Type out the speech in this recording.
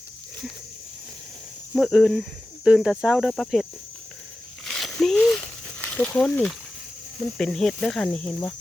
มื้ออื่นตื่นแต่เช้าเด้อป้าเพชร นี่ ทุกคนนี่ มันเป็นเห็ดเด้อค่ะนี่เห็นบ่